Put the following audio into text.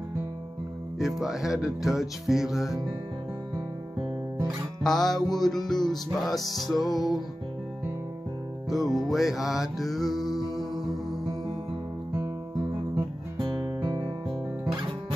If I had to touch feeling, I would lose my soul the way I do.